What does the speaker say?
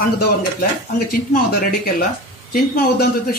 हांगा दवरून घेतलें. हांगा चिंचमा उदक रेडी केला. चिंचमा उदक.